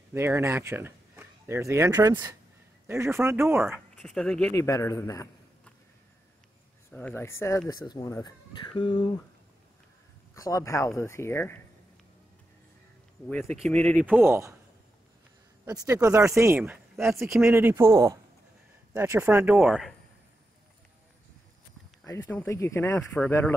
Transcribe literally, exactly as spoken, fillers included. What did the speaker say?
There in action. There's the entrance. There's your front door. It just doesn't get any better than that. So as I said, this is one of two clubhouses here with a community pool. Let's stick with our theme. That's the community pool. That's your front door. I just don't think you can ask for a better